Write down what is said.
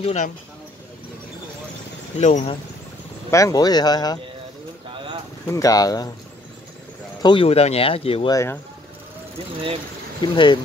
Chú Năm? Luôn hả? Bán buổi thì thôi hả? Quýnh cờ hả? Thú vui tao nhã chiều quê hả? Kiếm thêm. Kiếm thêm.